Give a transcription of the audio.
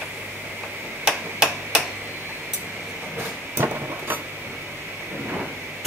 (no speech)